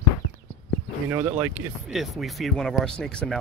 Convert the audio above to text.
You know that like if we feed one of our snakes a